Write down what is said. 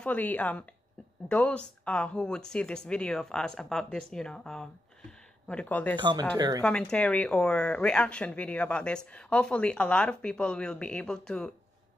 Hopefully, those who would see this video of us about this, what do you call this? Commentary. Commentary or reaction video about this. Hopefully, a lot of people will be able to